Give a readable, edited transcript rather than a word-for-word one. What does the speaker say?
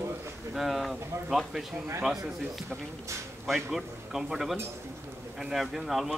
The block patching process is coming quite good, comfortable, and I have done almost.